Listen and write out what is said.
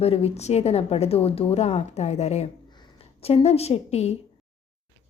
ಇಬ್ಬರು ವಿಚ್ಛೇದನ ಪಡೆದು ದೂರ ಆಗ್ತಾ ಇದ್ದಾರೆ. ಚಂದನ್ ಶೆಟ್ಟಿ.